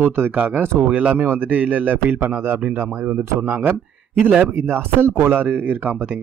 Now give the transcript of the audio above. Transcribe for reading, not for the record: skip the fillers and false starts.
தோத்ததுக்காக. So எல்லாமே வந்துட்டு இல்லை இல்லை ஃபீல் பண்ணாத அப்படின்ற மாதிரி வந்துட்டு சொன்னாங்க. இதில் இந்த அசல் கோளாறு இருக்கான் பார்த்தீங்களா.